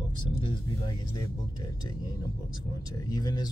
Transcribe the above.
Some dudes be like, is there a book that tell you? Ain't no books going to tell you. Even this.